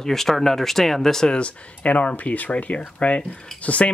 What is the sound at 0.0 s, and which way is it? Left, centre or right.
Speech, centre.